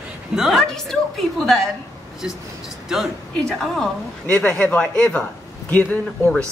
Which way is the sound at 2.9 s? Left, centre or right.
Centre.